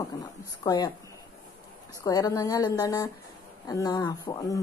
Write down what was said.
നോക്കണം. സ്ക്വയർ എന്ന് പറഞ്ഞാൽ എന്താണ്? എന്നാ?